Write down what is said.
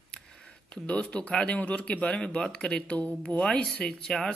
तो दोस्तों खाद एवं उर्वरक के बारे में बात करें तो बुआई से 4